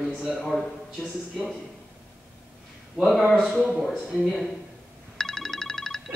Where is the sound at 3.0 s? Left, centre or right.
Centre.